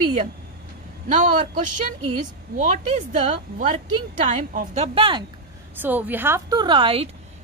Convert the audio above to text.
p.m. Now our question is, what is the working time of the bank? So we have to write.